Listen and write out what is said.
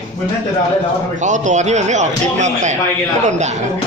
มันน่าจะเดาได้แล้วว่าทำไม เขาเอาตัวที่มันไม่ออกคลิปมาแปะก็โดนด่า